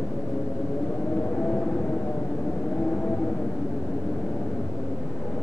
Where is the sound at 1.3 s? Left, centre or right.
Left.